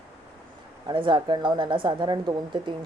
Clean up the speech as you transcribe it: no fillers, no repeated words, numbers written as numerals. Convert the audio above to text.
आणि झाकण लावून यांना साधारण 2 ते 3.